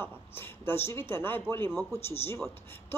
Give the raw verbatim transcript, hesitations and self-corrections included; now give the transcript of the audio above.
Da živite najbolji mogući život. To